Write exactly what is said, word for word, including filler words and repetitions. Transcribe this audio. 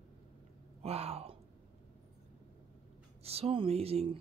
Wow. So amazing.